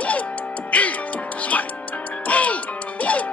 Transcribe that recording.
Is swag. Ooh.